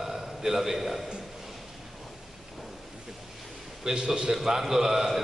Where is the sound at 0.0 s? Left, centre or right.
Centre.